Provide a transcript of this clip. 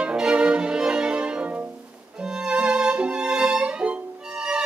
(no speech)